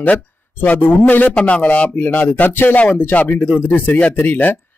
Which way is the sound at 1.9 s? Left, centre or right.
Left.